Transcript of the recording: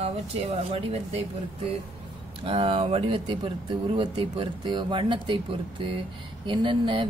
அவற்றை வடிவத்தை பொறுத்து, உருவத்தை பொறுத்து, வண்ணத்தை பொறுத்து என்னென்ன.